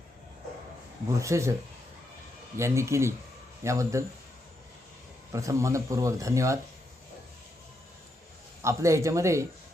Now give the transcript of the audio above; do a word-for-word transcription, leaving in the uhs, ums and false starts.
बुरसे sir यांनी केली, याबद्दल प्रथम मनपूर्वक धन्यवाद. आपल्या ह्याच्यामध्ये.